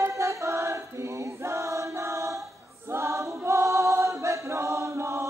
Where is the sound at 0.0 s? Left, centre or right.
Right.